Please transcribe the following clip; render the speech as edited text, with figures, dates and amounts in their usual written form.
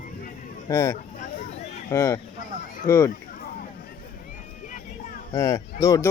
হ্যাঁ হ্যাঁ, গুড। হ্যাঁ, দৌড়।